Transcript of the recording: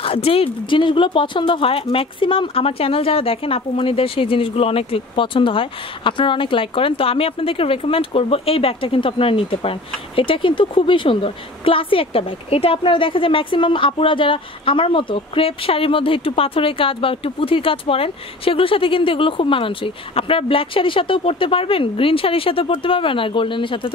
যেই জিনিসগুলো পছন্দ হয় ম্যাক্সিমাম আমার চ্যানেল যারা দেখেন আপুমনিদের সেই জিনিসগুলো অনেক পছন্দ হয়, আপনারা অনেক লাইক করেন। তো আমি আপনাদেরকে রেকমেন্ড করব এই ব্যাগটা কিন্তু আপনারা নিতে পারেন। এটা কিন্তু খুবই সুন্দর ক্লাসি একটা ব্যাগ। এটা আপনারা দেখা যায় ম্যাক্সিমাম আপুরা যারা আমার মতো ক্রেপ শাড়ির মধ্যে একটু পাথরের কাজ বা একটু পুঁথির কাজ পরেন, সেগুলোর সাথে কিন্তু এগুলো খুব মানানসই। আপনারা ব্ল্যাক শাড়ির সাথেও পরতে পারবেন, গ্রিন শাড়ির সাথেও পরতে পারবেন, আর গোল্ডেনের সাথে।